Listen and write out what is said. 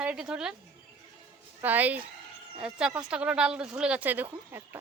এটি ধরলেন প্রায় 4-5টা করে ডাল ঝুলে গেছে, দেখুন একটা।